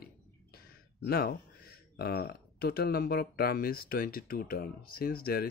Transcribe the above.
Now total number of term is 22 term. Since there is